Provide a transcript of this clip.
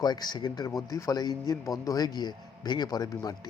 কয়েক সেকেন্ডের মধ্যেই, ফলে ইঞ্জিন বন্ধ হয়ে গিয়ে ভেঙে পড়ে বিমানটি।